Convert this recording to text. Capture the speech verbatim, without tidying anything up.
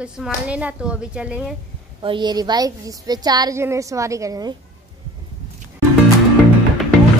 सामान लेना तो अभी चलेंगे। और ये रही बाइक जिसपे चार जने सवारी करेंगे।